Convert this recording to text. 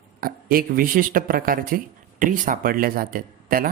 एक विशिष्ट प्रकारचे ट्री सापडले जातात, त्याला.